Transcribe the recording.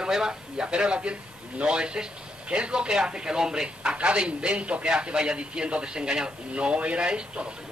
Nueva y apenas la tiene, no es esto. ¿Qué es lo que hace que el hombre a cada invento que hace vaya diciendo desengañado? No era esto lo que yo